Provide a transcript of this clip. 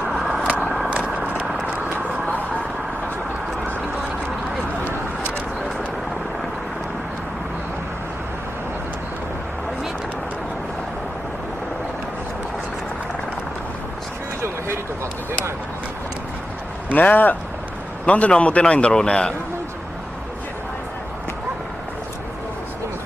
地球上のヘリとかって出ないのかね。ねえ、なんで何も出ないんだろうね。